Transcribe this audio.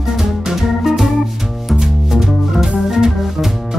(no speech)